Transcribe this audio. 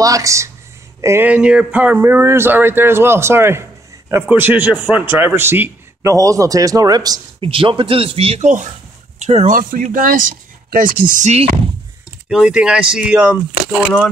Locks and your power mirrors are right there as well. Sorry. And of course, here's your front driver's seat. No holes, no tears, no rips. We jump into this vehicle, turn it on for you guys. You guys can see. The only thing I see going on.